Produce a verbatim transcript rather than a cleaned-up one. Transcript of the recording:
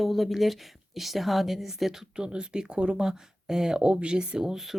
Olabilir. İşte hanenizde tuttuğunuz bir koruma e, objesi, unsuru.